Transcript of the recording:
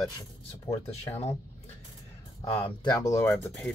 That support this channel. Down below I have the